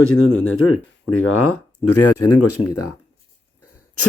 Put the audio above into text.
지는 은혜를 우리가 누려야 되는 것입니다.